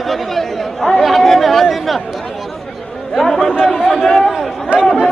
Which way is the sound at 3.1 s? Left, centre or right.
Centre.